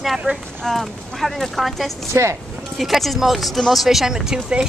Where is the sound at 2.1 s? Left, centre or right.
Right.